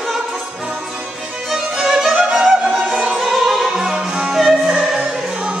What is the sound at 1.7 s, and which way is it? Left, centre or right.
Music, centre.